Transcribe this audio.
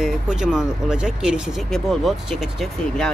Kocaman olacak, gelişecek ve bol bol çiçek açacak sevgili.